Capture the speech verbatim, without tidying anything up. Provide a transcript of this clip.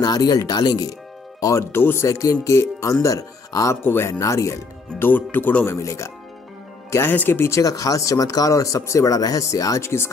नारियल डालेंगे और दो सेकंड के अंदर आपको वह नारियल दो टुकड़ों में मिलेगा। क्या है इसके पीछे का खास चमत्कार और सबसे बड़ा रहस्य, आज की इस।